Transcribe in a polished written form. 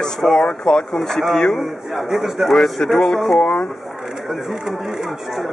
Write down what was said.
S4 Qualcomm CPU with the dual core. Een 4,3 inch.